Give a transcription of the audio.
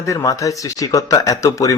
মাথায় সৃষ্টিকর্তা এত পরিমাণ।